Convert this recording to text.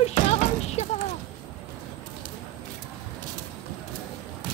Sha.